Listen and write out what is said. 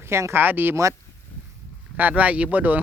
แข้งขาดีหมด คาดว่าอีกบ่โดน